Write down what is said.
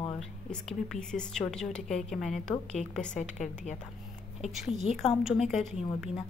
और इसके भी पीसेस छोटे छोटे करके मैंने तो केक पे सेट कर दिया था। एक्चुअली ये काम जो मैं कर रही हूँ अभी ना।